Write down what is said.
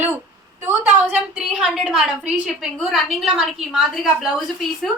2300 madam, free shipping. Running లో మనకి ఈ మాదిరిగా బ్లౌజ్ పీసు.